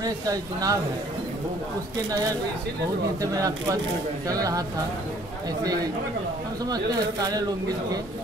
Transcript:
कांग्रेस का चुनाव है, उसके नज़र बहुत दिन से मेरा पद चल रहा था। ऐसे ही हम समझते हैं सारे लोग मिलके।